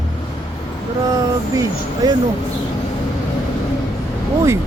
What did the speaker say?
Grabe. Ayan oh. Uy.